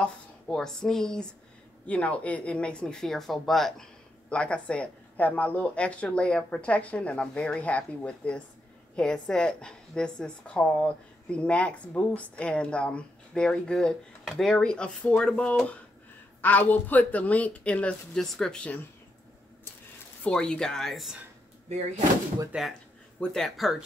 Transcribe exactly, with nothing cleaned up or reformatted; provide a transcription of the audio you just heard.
Or sneeze, you know, it, it makes me fearful. But like I said, have my little extra layer of protection, and I'm very happy with this headset. This is called the Max Boost, and um, very good, very affordable. I will put the link in the description for you guys. Very happy with that, with that purchase.